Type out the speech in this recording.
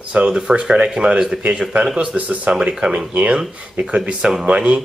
So the first card that came out is the Page of Pentacles. This is somebody coming in. It could be some money.